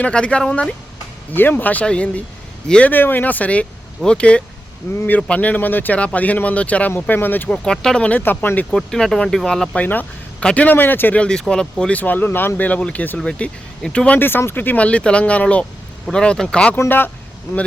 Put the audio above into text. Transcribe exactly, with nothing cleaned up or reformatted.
నాకు అధికారం ఉందని ఏం భాష ఏంది? ఏదేమైనా సరే ఓకే, మీరు పన్నెండు మంది వచ్చారా, పదిహేను మంది వచ్చారా, ముప్పై మంది వచ్చి కొట్టడం అనేది తప్పండి. కొట్టినటువంటి వాళ్ళపైన కఠినమైన చర్యలు తీసుకోవాలి పోలీసు వాళ్ళు, నాన్ బెయిలబుల్ కేసులు పెట్టి. ఇటువంటి సంస్కృతి మళ్ళీ తెలంగాణలో పునరావృతం కాకుండా మరి.